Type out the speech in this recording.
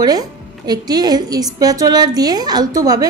করে একটি স্প্যাচুলার দিয়ে আলতোভাবে।